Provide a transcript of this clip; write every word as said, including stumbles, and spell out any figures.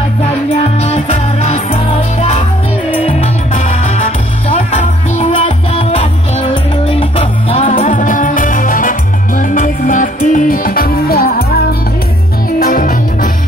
Cuacanya cerah sekali, cocok buat jalan keliling kota, menikmati indah alam ini.